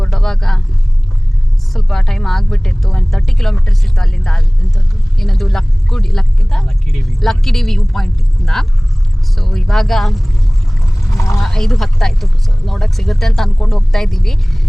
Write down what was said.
ಹೊರಡುವಾಗ ಸ್ವಲ್ಪ ಟೈಮ್ ಆಗಿಬಿಟ್ಟಿತ್ತು. ಒಂದು 30 ಕಿಲೋಮೀಟರ್ಸ್ ಇತ್ತು ಅಲ್ಲಿಂದ. ಎಂಥದ್ದು ಏನದು, ಲಕ್ಕಿಡಿ ವ್ಯೂ ಪಾಯಿಂಟಿಂದ. ಸೊ ಇವಾಗ 5:10 ಆಯಿತು. ಸೊ ನೋಡೋಕೆ ಸಿಗುತ್ತೆ ಅಂತ ಅಂದ್ಕೊಂಡು ಹೋಗ್ತಾ ಇದ್ದೀವಿ.